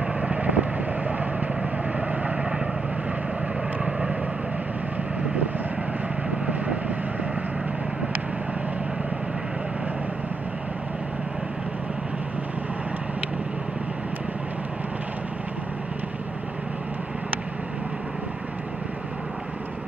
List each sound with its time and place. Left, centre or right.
0.2 s vehicle: right
3.8 s vehicle: right